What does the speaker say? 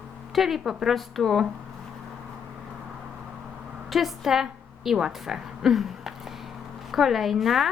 Czyli po prostu czyste i łatwe. Kolejna.